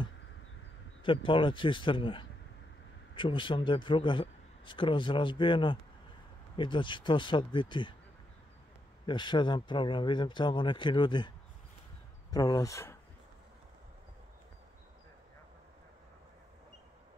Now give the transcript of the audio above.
Te pola cisterne. Čuo sam da je pruga skroz razbijena i da će to sad biti još jedan problem. Vidim tamo neki ljudi prolaze.